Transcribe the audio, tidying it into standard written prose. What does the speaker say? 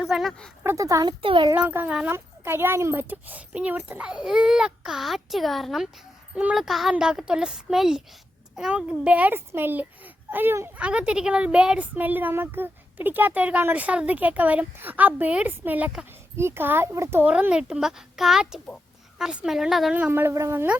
കാരണം ഇവിടുത്തെ തണുത്ത വെള്ളമൊക്കെ കാരണം കഴുകാനും പറ്റും. പിന്നെ ഇവിടുത്തെ നല്ല കാറ്റ് കാരണം നമ്മൾ കാറിന്റെ അകത്തുള്ള സ്മെല്ല്, നമുക്ക് ബാഡ് സ്മെല്ല്, ഒരു അകത്തിരിക്കുന്ന ഒരു ബാഡ് സ്മെല്ല് നമുക്ക് പിടിക്കാത്തവർ കാണും, ഒരു ഛർദ്ദിക്കൊക്കെ വരും. ആ ബാഡ് സ്മെല്ലൊക്കെ ഈ ഇവിടെ തുറന്നിട്ടുമ്പോൾ കാറ്റ് പോകും. ആ സ്മെല്ലുണ്ട്. അതുകൊണ്ട് നമ്മളിവിടെ വന്ന്.